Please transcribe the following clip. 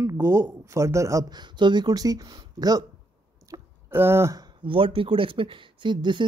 Go further up. So we could see the what we could expect. See, this